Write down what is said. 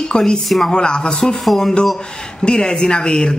Piccolissima colata sul fondo di resina verde.